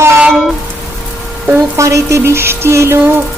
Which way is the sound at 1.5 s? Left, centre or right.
Right.